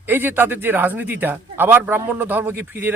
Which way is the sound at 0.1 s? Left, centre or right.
Centre.